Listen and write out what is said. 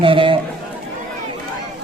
Aro.